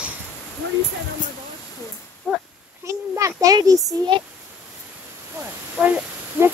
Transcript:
What are you setting on my box for? Look, hanging back there, do you see it? What? Where the